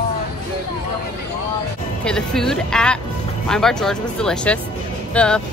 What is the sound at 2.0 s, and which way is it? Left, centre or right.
Speech, centre.